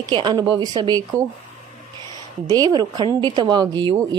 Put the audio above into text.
ಏಕೆ ಅನುಭವಿಸಬೇಕು? ದೇವರು ಖಂಡಿತವಾಗಿಯೂ.